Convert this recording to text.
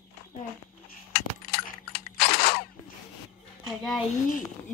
É. Pega aí.